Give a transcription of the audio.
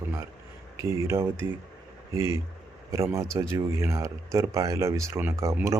होणार की इरावती ही रमाचा जीव घेणार? तर पाहायला विसरू नका.